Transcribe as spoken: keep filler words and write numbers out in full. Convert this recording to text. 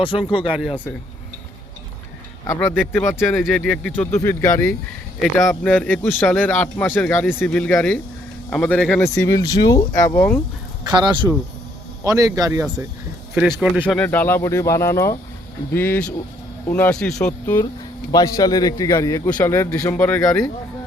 অসংখ্য গাড়ি আছে। আপনারা দেখতে পাচ্ছেন এই যে এটি একটি চোদ্দো ফিট গাড়ি। এটা আপনার একুশ সালের আট মাসের গাড়ি, সিভিল গাড়ি। আমাদের এখানে সিভিল শু এবং খাড়া শু অনেক গাড়ি আছে। ফ্রেশ কন্ডিশনের ডালা বডি বানানো, বিশ উনআশি সত্তর, বাইশ সালের একটি গাড়ি, একুশ সালের ডিসেম্বরের গাড়ি।